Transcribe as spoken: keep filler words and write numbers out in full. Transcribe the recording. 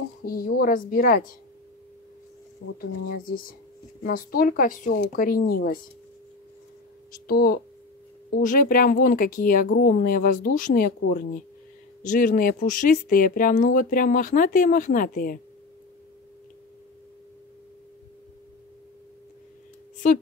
Ее разбирать. Вот у меня здесь настолько все укоренилось, что уже прям вон какие огромные воздушные корни. Жирные, пушистые, прям, ну вот прям мохнатые-мохнатые. Супер.